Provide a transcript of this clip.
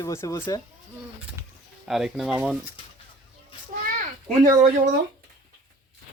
বসে বসে। আর এখানে মামন। কোন জায়গা রয়েছে বলো তো?